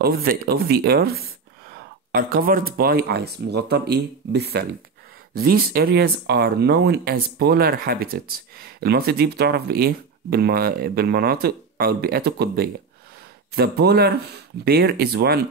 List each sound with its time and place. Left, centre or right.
0.0 s speech: right